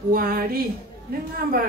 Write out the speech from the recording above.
Waali ne ŋŋamba.